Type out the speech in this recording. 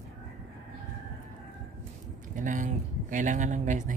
Kailangan lang guys na.